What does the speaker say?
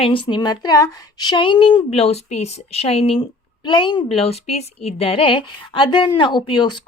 Friends, ನಿಮ್ಮ ಹತ್ರ shining blouse piece, shining plain blouse piece ಇದ್ದರೆ ಅದನ್ನು ಉಪಯೋಗಿಸ್ಕೊಂಡು.